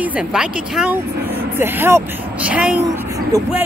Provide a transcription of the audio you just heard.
And bank accounts to help change the way.